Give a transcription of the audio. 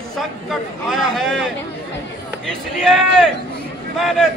संकट आया है, इसलिए मैंने।